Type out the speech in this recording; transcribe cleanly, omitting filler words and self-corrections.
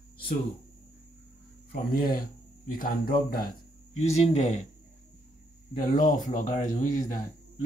So from here we can drop that using the law of logarithm, which is that